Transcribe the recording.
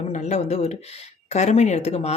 நல்லா வந்து ஒரு கருமை நிறத்துக்கு.